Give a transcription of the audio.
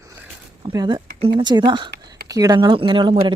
അപ്പോൾ അത് ഇങ്ങനെ ചെയ്ത കീടങ്ങളും ഇങ്ങനെയുള്ള മുരടി.